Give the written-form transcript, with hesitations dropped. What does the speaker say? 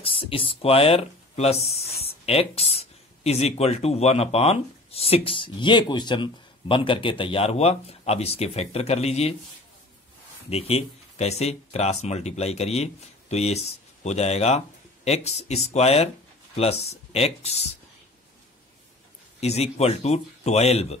X square plus x is equal to 1/6। ये question बन करके तैयार हुआ। अब इसके फैक्टर कर लीजिए, देखिए कैसे क्रॉस मल्टीप्लाई करिए तो ये हो जाएगा x square plus x is equal to 12।